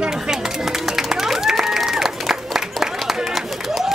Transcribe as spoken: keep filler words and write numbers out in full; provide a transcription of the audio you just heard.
Thanks.